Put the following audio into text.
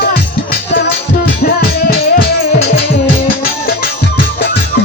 চান্দু।